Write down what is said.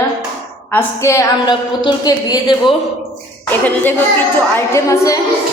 আজকে আমরা পুতুলকে বিয়ে দেব। এখানে দেখো কিছু আইটেম আছে।